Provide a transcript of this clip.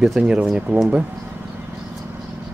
Бетонирование клумбы.